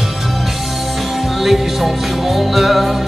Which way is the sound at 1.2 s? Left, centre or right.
Centre.